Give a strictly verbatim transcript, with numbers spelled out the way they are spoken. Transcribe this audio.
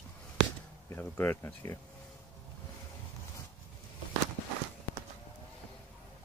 We have a bird net here.